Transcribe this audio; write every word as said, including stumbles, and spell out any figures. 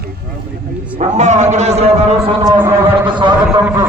బొమ్మ వెంకటేశ్వరరావు గారు, శ్రీనివాసరావు గారికి స్వాగతం.